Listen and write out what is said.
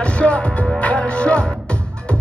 Хорошо, хорошо.